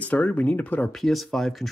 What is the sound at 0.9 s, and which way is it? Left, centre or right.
Speech, centre.